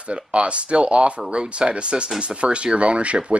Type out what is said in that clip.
That still offer roadside assistance the first year of ownership with.